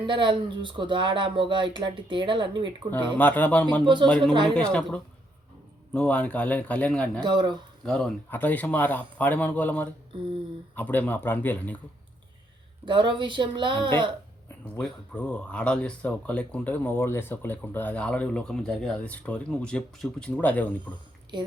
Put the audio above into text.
Gender చూసుకోదు, ఆడ మొగ ఇట్లాంటి తేడాలు అన్ని పెట్టుకుంటే మరి అట్లా బిగ్ బాస్ హౌస్లోకి మరి నువ్వు రాని. వేసినప్పుడు నువ్వు ఆయన కళ్యాణ్ గారిని గౌరవ్. గౌరవాన్ని అట్లా చేసిన పాడేమనుకోవాలా మరి? అప్పుడేమో అప్పుడు అనిపించాలి నీకు? గౌరవ్ విషయంలో. అంటే నువ్వు ఇప్పుడు ఆడవాళ్ళు చేస్తే ఒక లెక్క ఉంటుంది, మగవాళ్ళు చేస్తే ఒక లెక్క ఉంటుంది. అది ఆల్రెడీ లోకం జరిగేది అదే స్టోరీ. నువ్వు చూపించింది కూడా అదే ఉంది ఇప్పుడు.